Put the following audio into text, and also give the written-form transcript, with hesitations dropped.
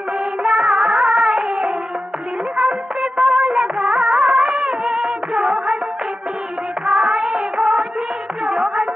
लाए, दिल हमसे वो लगाए, जो हंस के तीर खाए, वो जी जो हंस।